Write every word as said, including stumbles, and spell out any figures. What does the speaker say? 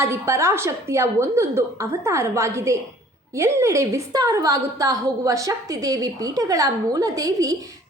ಆದಿಪರಾಶಕ್ತಿಯ ಒಂದೊಂದು ಅವತಾರವಾಗಿದೆ. ಎಲ್ಲೆಡೆ ವಿಸ್ತಾರವಾಗುತ್ತಾ ಹೋಗುವ ಶಕ್ತಿದೇವಿ ಪೀಠಗಳ ಮೂಲದೇವಿ.